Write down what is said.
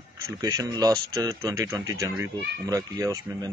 Location last 2020 जनवरी को उमरा किया, उसमें मैंने।